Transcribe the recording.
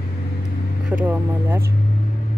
Kromalar.